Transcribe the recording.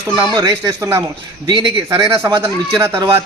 Race చేస్తున్నాము. దీనికి సరైన సమాధానం ఇచ్చిన తర్వాత.